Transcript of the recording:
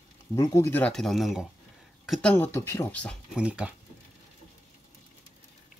물고기들한테 넣는 거, 그딴 것도 필요 없어. 보니까.